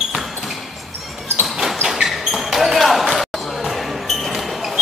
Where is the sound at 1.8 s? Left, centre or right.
Centre.